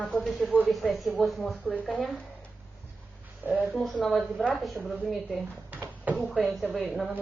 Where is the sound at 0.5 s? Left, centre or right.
Right.